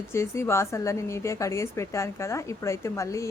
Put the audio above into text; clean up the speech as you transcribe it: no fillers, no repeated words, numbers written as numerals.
వచ్చేసి బాసనలన్నీ నీట్గా కడిగేసి పెట్టాను కదా. ఇప్పుడైతే మళ్ళీ.